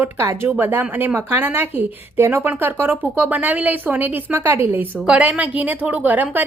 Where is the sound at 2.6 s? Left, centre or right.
Right.